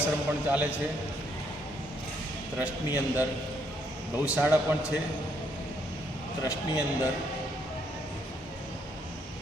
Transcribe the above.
આશ્રમ પણ ચાલે છે. ટ્રસ્ટની અંદર ગૌશાળા પણ છે. ટ્રસ્ટની અંદર.